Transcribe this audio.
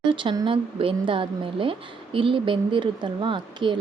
ಇದು ಚೆನ್ನಾಗಿ ಬೆಂದಾದಮೇಲೆ ಇಲ್ಲಿ ಬೆಂದಿರುತ್ತಲ್ವ ಅಕ್ಕಿ.